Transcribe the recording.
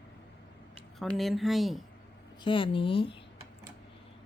เขาเน้นให้แค่นี้